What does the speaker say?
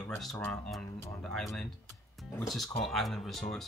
Restaurant on the island, which is called Island Resort.